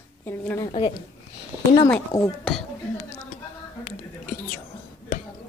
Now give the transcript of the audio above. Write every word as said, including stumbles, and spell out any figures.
You know, you know, okay. You know my old pet. It's your old pet.